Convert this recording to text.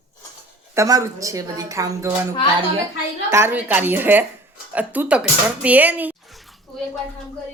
તમારું જ છે બધી ઠામ ધોવાનું કાર્ય. તારું કાર્ય હે. તું તો કઈ કરતી હે નહીં. તું એક વાર કામ કરી.